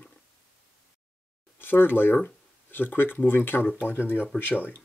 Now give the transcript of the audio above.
Third layer is a quick moving counterpoint in the upper celli.